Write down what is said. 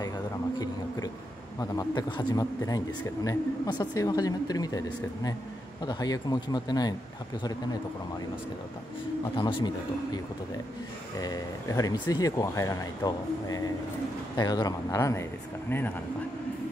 大河ドラマ「麒麟がくる」、まだ全く始まってないんですけどね、撮影は始まってるみたいですけどね、まだ配役も決まってない、発表されてないところもありますけど、楽しみだということで、やはり光秀子が入らないと、大河ドラマにならないですからね、なかなか。